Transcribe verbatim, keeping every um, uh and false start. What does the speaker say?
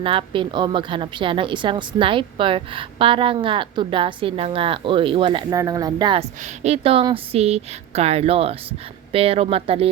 Hanapin o maghanap siya ng isang sniper para nga tudasin na nga o wala na ng landas itong si Carlos. Pero matalino.